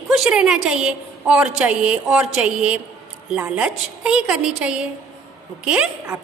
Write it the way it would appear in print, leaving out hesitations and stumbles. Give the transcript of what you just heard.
खुश रहना चाहिए। और चाहिए और चाहिए, लालच नहीं करनी चाहिए। ओके, आप।